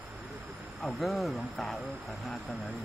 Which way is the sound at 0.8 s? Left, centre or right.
Centre.